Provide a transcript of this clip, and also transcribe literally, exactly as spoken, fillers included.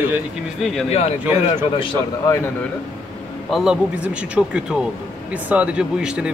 İkimiz değil yani. Yani diğer arkadaşlar da aynen öyle. Vallahi bu bizim için çok kötü oldu. Biz sadece bu işten.